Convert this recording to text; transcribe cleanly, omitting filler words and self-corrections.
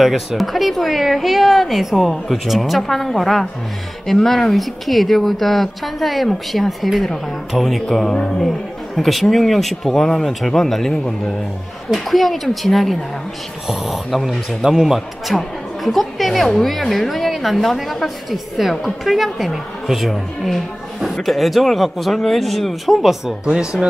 알겠어요. 카리브해 해안에서 그죠. 직접 하는 거라 웬만한 위스키 애들보다 천사의 몫이 한 3배 들어가요. 더우니까. 네. 그러니까 16년씩 보관하면 절반 날리는 건데. 오크 향이 좀 진하게 나요, 확실히. 나무 냄새, 나무 맛. 그쵸. 그것 때문에 오히려 멜론 향이 난다고 생각할 수도 있어요. 그 풀향 때문에. 그죠. 네. 이렇게 애정을 갖고 설명해 주시는 분 처음 봤어. 돈 있으면.